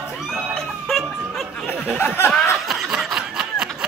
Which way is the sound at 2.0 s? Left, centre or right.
Left.